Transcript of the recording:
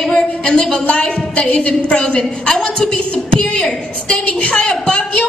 And live a life that isn't frozen. I want to be superior, standing high above you.